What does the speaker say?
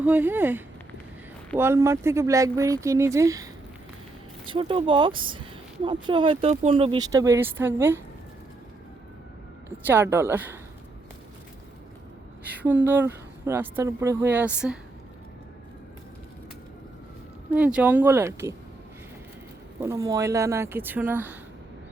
হয়ে ওয়ালমার্ট থেকে ব্ল্যাকবেরি কিনি যে, ছোট বক্স, মাত্র হয়তো 15-20টা বেরিজ থাকবে, $4। সুন্দর রাস্তার উপরে হয়ে আছে, জঙ্গল আর কি, কোনো ময়লা না কিছু না।